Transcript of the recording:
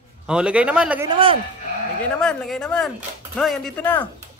Oh, lagay naman, lagay naman. Lagay naman, lagay naman. Noy, andito na.